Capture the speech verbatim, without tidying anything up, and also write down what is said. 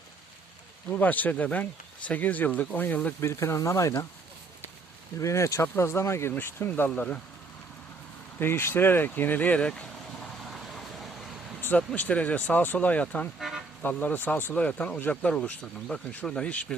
Bu bahçede ben sekiz yıllık, on yıllık bir planlamayla birbirine çaprazlama girmiş tüm dalları değiştirerek, yenileyerek üç yüz altmış derece sağa sola yatan, dalları sağa sola yatan ocaklar oluşturdum. Bakın şurada hiçbir